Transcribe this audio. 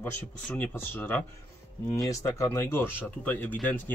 Właśnie po stronie pasażera nie jest taka najgorsza. Tutaj ewidentnie.